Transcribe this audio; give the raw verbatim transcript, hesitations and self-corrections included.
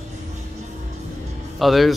Oh, there's